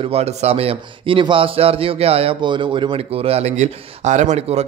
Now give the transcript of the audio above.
ഒരുപാട് സമയം. ഇനി ഫാസ്റ്റ് ചാർജിങ് ഒക്കെ ആയാൽ പോലും 1 മണിക്കൂർ അല്ലെങ്കിൽ അരമണിക്കൂറൊക്കെ.